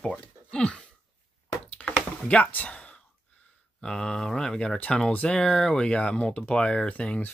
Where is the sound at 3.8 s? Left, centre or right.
Centre.